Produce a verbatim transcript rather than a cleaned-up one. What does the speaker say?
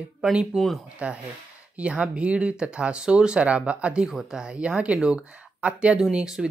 परिपूर्ण होता है। यहाँ भीड़ तथा शोर शराबा अधिक होता है। यहाँ के लोग अत्याधुनिक।